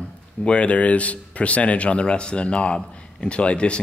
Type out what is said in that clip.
where there is percentage on the rest of the knob until I